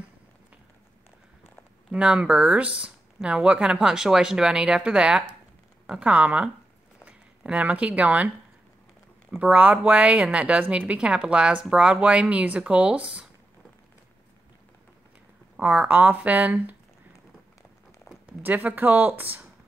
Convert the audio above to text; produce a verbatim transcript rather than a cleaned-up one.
Numbers. Now, what kind of punctuation do I need after that? A comma. And then I'm gonna keep going. Broadway, and that does need to be capitalized, Broadway musicals are often difficult.